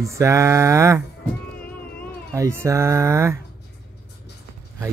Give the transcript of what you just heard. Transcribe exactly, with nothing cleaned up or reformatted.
Aisyah. Aisyah.